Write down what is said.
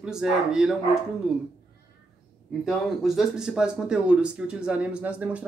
Zero e ele é um múltiplo nulo. Então, os dois principais conteúdos que utilizaremos nessa demonstração.